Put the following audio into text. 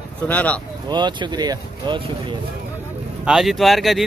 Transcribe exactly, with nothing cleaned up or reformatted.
सुनहरा। बहुत शुक्रिया, बहुत शुक्रिया। आज इतवार का दिन।